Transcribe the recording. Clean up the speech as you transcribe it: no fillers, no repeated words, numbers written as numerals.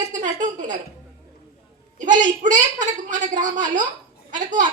చేస్తున్నట్టు ఉంటున్నారు. ఇవాళ ఇప్పుడే మనకు మన గ్రామాల్లో మనకు.